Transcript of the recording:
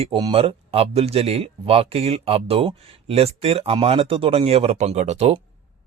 ഉമ്മർ, അബ്ദുൽ ജലീൽ, വാക്കയിൽ അബ്ദു, ലസ്തീർ അമാനത്ത് തുടങ്ങിയവർ പങ്കെടുത്തു.